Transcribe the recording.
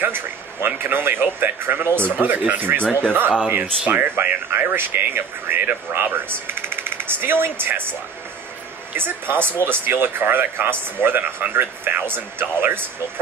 Country. One can only hope that criminals from other countries will not be inspired by an Irish gang of creative robbers. Stealing Tesla. Is it possible to steal a car that costs more than $100,000? You'll